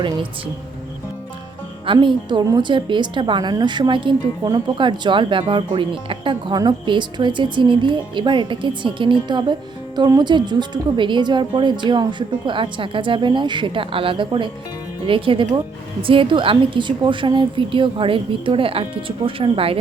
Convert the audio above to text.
করে নিচ্ছি। আমি তরমুজের পেস্টটা বানানোর সময় কিন্তু কোনো প্রকার জল ব্যবহার করিনি। একটা ঘন পেস্ট হয়েছে চিনি দিয়ে। এবার এটাকে ছেঁকে নিতে হবে। তরমুজের জুসটুকু বেরিয়ে যাওয়ার পরে যে অংশটুকু আর ছেঁকা যাবে না সেটা আলাদা করে রেখে দেব। যেহেতু আমি কিছু পোর্শনের ভিডিও ঘরের ভিতরে আর কিছু পোর্শন বাইরে।